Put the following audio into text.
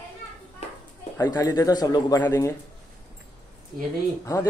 हरी थाली देता, सब लोग को बढ़ा देंगे। ये नहीं। हाँ।